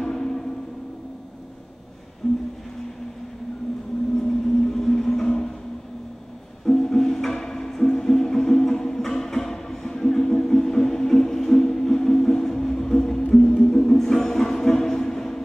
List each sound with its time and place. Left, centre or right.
0.0 s music: centre
2.2 s a sound: centre
4.3 s vehicle: centre
6.6 s music: centre